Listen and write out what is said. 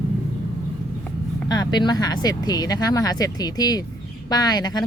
เป็นมหาเศรษฐีนะคะ มหาเศรษฐีที่ป้ายนะคะ